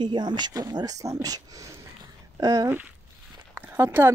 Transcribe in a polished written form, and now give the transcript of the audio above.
Yağmış, buralar ıslanmış. Hatta.